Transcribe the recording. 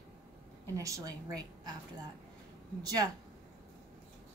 Initially, right after that. J.